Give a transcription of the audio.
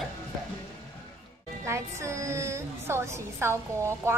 来吃寿喜烧锅，刮。